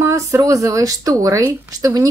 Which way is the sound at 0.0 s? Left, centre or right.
Right.